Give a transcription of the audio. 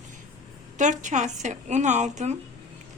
4 kase un aldım.